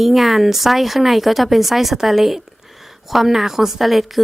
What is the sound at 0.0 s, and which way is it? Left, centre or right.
Speech, centre.